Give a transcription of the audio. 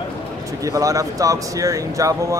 To give a lot of talks here in JavaOne.